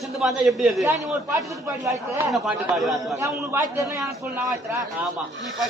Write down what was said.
சிந்து பாஞ்சா எப்படி அது? ஏன் நீ ஒரு பாட்டு கிட்டு பாடி வாய்த்து? என்ன பாட்டு பாடி வாத்துவாங்க? ஏன் உனக்கு வாய் தெரியல? எனக்கு சொல்லு, நான் வாய்த்துறேன். ஆமா. நீ.